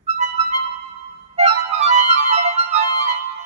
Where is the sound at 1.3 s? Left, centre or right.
Right.